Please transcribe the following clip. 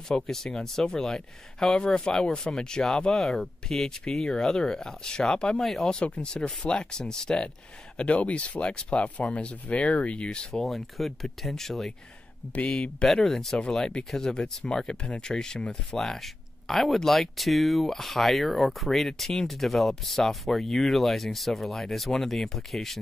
Focusing on Silverlight. However, if I were from a Java or PHP or other shop, I might also consider Flex instead. Adobe's Flex platform is very useful and could potentially be better than Silverlight because of its market penetration with Flash. I would like to hire or create a team to develop software utilizing Silverlight as one of the implications.